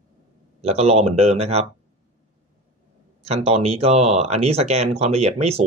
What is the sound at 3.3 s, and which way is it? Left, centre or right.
Speech, right.